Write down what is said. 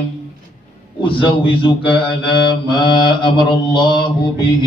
Uzawwizuka ala ma amarallahu bihi.